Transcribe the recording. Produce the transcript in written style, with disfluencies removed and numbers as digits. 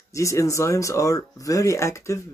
These enzymes are very active.